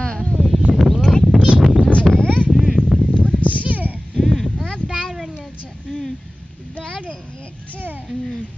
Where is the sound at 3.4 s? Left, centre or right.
Right.